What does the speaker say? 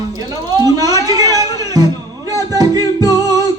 ಎಲ್ಲವೋ ನಾಚಿಕೆಯಾಗುವುದಿಲ್ವೇನು? ಯಾತಕ್ಕಿಂದು.